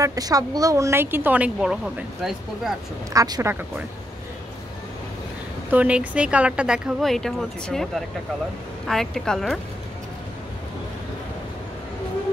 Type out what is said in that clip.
সবগুলো ওড়নাই কিন্তু অনেক বড় হবে। প্রাইস পড়বে 800 টাকা। 800 টাকা করে। তো নেক্সট এই কালারটা দেখাবো, এটা হচ্ছে আরেকটা কালার। আরেকটা কালার।